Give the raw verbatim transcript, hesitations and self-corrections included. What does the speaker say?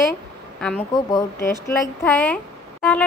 ଆମକୁ ବହୁତ ଟେଷ୍ଟ ଲାଗିଥାଏ। ତାହେଲେ।